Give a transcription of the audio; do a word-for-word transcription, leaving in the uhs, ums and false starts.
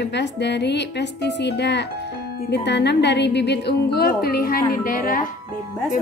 Bebas dari pestisida. Ditanam dari bibit unggul pilihan di daerah bebas.